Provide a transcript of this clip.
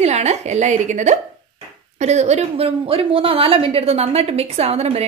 ാണ് എല്ലാം ഇരിക്കുന്നത്. ഒരു 3-4 മിനിറ്റ് എടുത്ത് നന്നായിട്ട് മിക്സ് ആവുന്നതിന് വരെ.